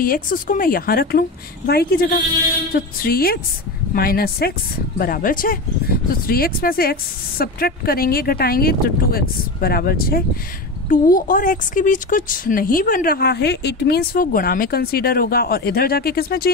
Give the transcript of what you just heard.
3x उसको मैं यहाँ रख लूँ y की जगह, तो 3x minus x बराबर 6। तो 3x में से x subtract करेंगे, घटाएंगे तो 2x बराबर 6। 2 और x के बीच कुछ नहीं बन रहा है, it means वो गुणा में कंसीडर होगा और इधर जाके किस में चेंज।